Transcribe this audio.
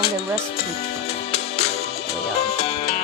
The recipe. Here we go.